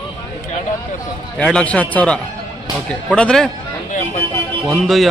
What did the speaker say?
2,10,000. Okay, ಕೊಡೋದ್ರಿ? ಒಂದು.